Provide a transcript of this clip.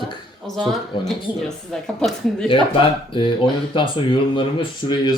O zaman Çok oynamak gidin diyor size, kapatın diyor. Evet, ben oynadıktan sonra yorumlarımı şuraya.